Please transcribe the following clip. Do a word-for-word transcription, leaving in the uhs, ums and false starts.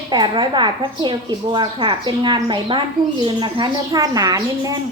แปดร้อย บาทพระเทลกีบบัวค่ะ เป็นงานไหมบ้านทุ่งยืนนะคะ เนื้อผ้าหนานิ่มแน่น